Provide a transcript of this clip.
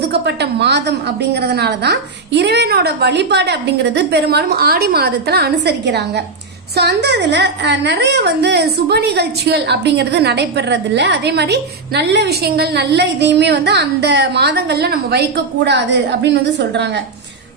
ஒதுக்கப்பட்ட மாதம் அப்படிங்கறதுனாலதான் இறைவனோட வழிபாடு அப்படிங்கிறது பெரும்பாலும் ஆடி மாதத்துல அனுசரிக்கிறாங்க. ஸோ அந்த இதுல நிறைய வந்து சுப நிகழ்ச்சிகள் அப்படிங்கிறது நடைபெறது இல்லை. அதே மாதிரி நல்ல விஷயங்கள் நல்ல இதையுமே வந்து அந்த மாதங்கள்ல நம்ம வைக்க கூடாது அப்படின்னு வந்து சொல்றாங்க.